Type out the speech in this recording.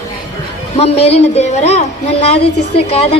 మమ్మేలిన దేవరా, నన్ను ఆదేశిస్తే కాదని.